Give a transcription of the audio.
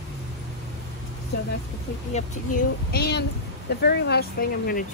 So that's completely up to you. And the very last thing I'm going to